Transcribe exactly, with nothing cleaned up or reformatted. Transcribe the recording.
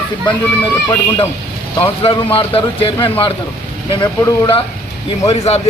సిబ్బందులు మీరు ఎప్పటికుంటాం. కౌన్సిలర్లు మారుతారు, చైర్మన్ మారుతారు. మేము ఎప్పుడు కూడా ఈ మోరీ సాఫ్.